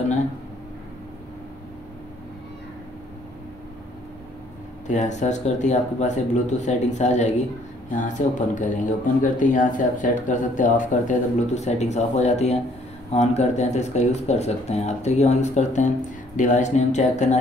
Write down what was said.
करना है। तो यहाँ सर्च करते ही आपके पास ये ब्लूटूथ सेटिंग्स आ जाएगी। यहाँ से ओपन करेंगे। ओपन करते ही यहाँ से आप सेट कर सकते हैं। ऑफ करते हैं तो Bluetooth settings of हो जाती हैं, ऑन करते हैं तो इसका यूज़ कर सकते हैं। आप तो क्यों यूज़ करते हैं, device name check करना।